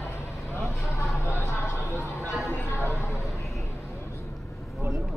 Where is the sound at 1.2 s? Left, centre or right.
Left.